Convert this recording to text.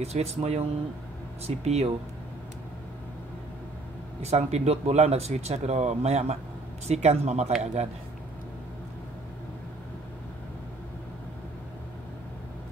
I-switch mo yung CPU, isang pindot mo lang nag-switch siya, pero maya seconds mamatay agad.